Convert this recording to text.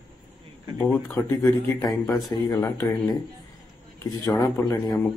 ବହୁତ ଖଟି କରିକି ଟାଇମ୍ ପାସ୍ ହେଇଗଲା ଟ୍ରେନରେ, କିଛି ଜଣା ପଡ଼ିଲାନି ଆମକୁ।